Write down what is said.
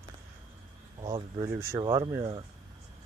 Abi böyle bir şey var mı ya?